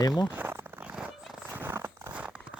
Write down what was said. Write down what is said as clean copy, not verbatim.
Маємо.